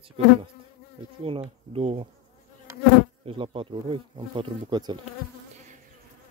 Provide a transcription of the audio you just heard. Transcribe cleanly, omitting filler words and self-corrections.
Din asta. Deci una, două, deci la 4 roi am 4 bucățele.